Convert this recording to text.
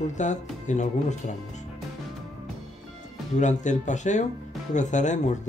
Dificultad en algunos tramos. Durante el paseo cruzaremos.